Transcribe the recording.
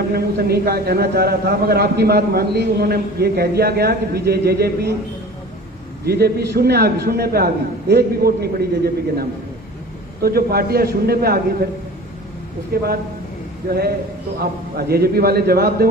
अपने मुंह से नहीं कहना चाह रहा था, मगर आपकी बात मान ली। उन्होंने ये कह दिया गया कि जेजेपी शून्य आ गई, शून्य पे आ गई, एक भी वोट नहीं पड़ी जेजेपी के नाम पर। तो जो पार्टी है शून्य पे आ गई। फिर उसके बाद जो है तो आप जेजेपी वाले जवाब दें।